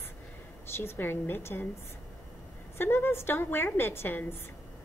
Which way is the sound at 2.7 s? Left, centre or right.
Left.